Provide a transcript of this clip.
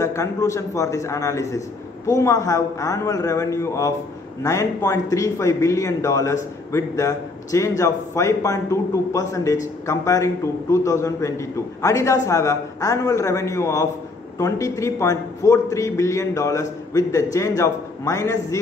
The conclusion for this analysis: Puma have annual revenue of $9.35 billion with the change of 5.22% comparing to 2022. Adidas have an annual revenue of $23.43 billion with the change of minus